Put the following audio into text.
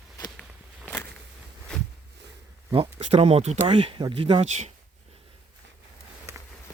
No, stromo tutaj, jak widać.